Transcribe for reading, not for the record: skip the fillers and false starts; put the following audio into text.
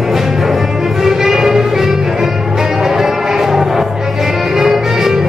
(no speech)